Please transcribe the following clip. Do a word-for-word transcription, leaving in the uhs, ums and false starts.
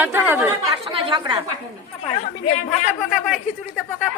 হবে। তার সঙ্গে ঝগড়া। ভাতে পোকা পায়, খিচুড়িতে পোকা।